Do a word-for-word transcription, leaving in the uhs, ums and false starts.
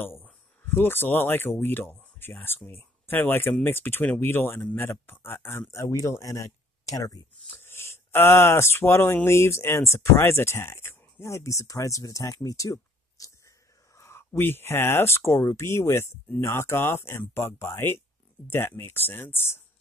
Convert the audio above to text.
Who looks a lot like a Weedle, if you ask me. Kind of like a mix between a Weedle and a Meta, uh, um, a Weedle and a Caterpie. Uh, Swaddling Leaves and Surprise Attack. Yeah, I'd be surprised if it attacked me too. We have Skorupi with Knockoff and Bug Bite. That makes sense.